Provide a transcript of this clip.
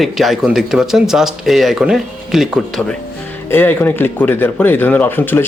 একটি আইকন দেখতে পাচ্ছেন, জাস্ট এই আইকনে ক্লিক করতে হবে। এই আইকনে ক্লিক করে দেওয়ার পরে এই ধরনের অপশন চলে।